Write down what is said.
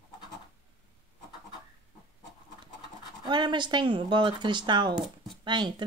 Ora, mas tenho uma bola de cristal. Bem,